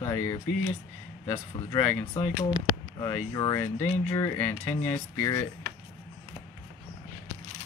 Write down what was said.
Gladiator Beast, Vessel for the Dragon Cycle, You're in Danger, and Tenyi Spirit.